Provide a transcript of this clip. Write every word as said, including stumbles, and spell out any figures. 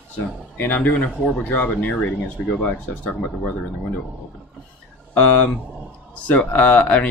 So, and I'm doing a horrible job of narrating as we go by because I was talking about the weather and the window open. Um, so uh, I don't.